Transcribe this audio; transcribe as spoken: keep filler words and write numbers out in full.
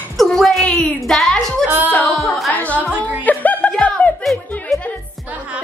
Wait, that actually looks oh, so professional. I love the green. Yeah, with the, with the way that it's split.